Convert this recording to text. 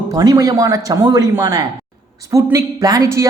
பனிமயமான சமவெளியுமான Sputnik பிளானிட்டியா.